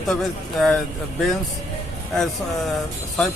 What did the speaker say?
তবে বেঞ্চ 6।